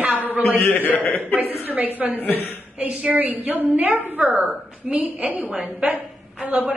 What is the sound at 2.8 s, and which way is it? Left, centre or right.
A woman's voice, right.